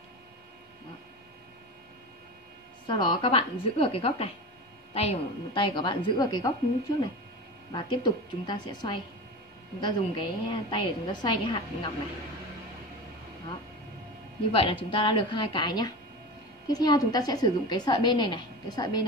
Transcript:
Đó. Sau đó các bạn giữ ở cái góc này, một tay của bạn giữ ở cái góc trước này, và tiếp tục chúng ta sẽ xoay. Chúng ta dùng cái tay để chúng ta xoay cái hạt ngọc này. Đó. Như vậy là chúng ta đã được hai cái nhá. Tiếp theo chúng ta sẽ sử dụng cái sợi bên này này, cái sợi bên.